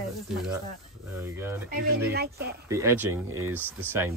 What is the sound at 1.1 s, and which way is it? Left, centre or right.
Speech, centre.